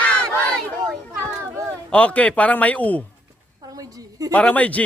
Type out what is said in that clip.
Okay, parang may U. Parang may G. Parang may G.